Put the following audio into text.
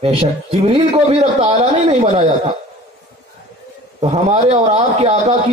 बेशक। जिब्रील को भी रब तआला ने नहीं बनाया था। तो हमारे और आपके आका की।